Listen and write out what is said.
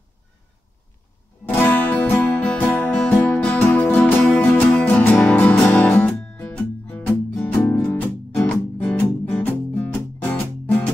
(no speech)